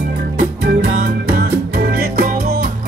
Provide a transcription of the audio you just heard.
Hulanta, koło.